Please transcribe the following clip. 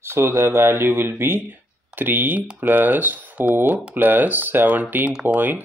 So the value will be 3 plus 4 plus 17.